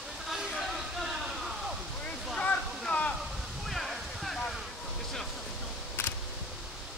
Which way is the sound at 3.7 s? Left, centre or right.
Centre.